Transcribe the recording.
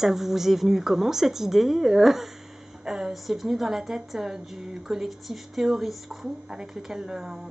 Ça vous est venu comment cette idée? C'est venu dans la tête du collectif Theories Crew avec lequel